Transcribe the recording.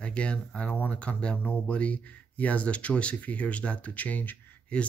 Again, I don't want to condemn nobody. He has the choice if he hears that to change his